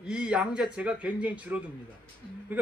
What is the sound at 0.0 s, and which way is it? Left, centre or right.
A man's voice, centre.